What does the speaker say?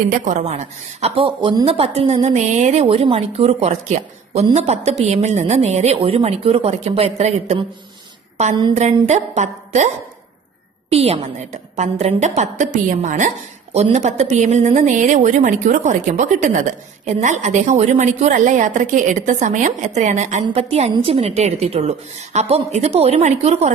കുറവാണ്. അപ്പോൾ 1:10 നിന്ന് നേരെ ഒരു മണിക്കൂർ കുറയ്ക്കുക. 1:10 PM നിന്ന് നേരെ ഒരു മണിക്കൂർ കുറയ്ക്കുമ്പോൾ എത്ര കിട്ടും? 12:10 PM എന്ന് കിട്ടും. 12:10 PM ആണ് 1:10 PM നിന്ന് നേരെ ഒരു മണിക്കൂർ കുറയ്ക്കുമ്പോൾ കിട്ടുന്നത്. എന്നാൽ അദ്ദേഹം ഒരു മണിക്കൂർ അല്ല യാത്രയ്ക്ക് എടുത്ത സമയം എത്രയാണ്? 55 മിനിറ്റേ എടുത്തിട്ടുള്ളൂ. അപ്പം ഇതിപ്പോ ഒരു മണിക്കൂർ.